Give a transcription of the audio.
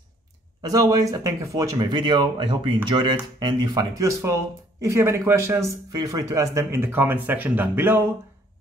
As always, I thank you for watching my video. I hope you enjoyed it and you find it useful. If you have any questions, feel free to ask them in the comment section down below.